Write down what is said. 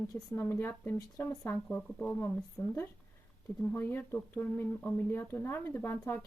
Kesin ameliyat demiştir ama sen korkup olmamışsındır. Dedim hayır, doktorum benim ameliyat önermedi. Ben takip